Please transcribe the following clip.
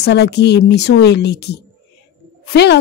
Asalaki émission oyo eleki. Ferre.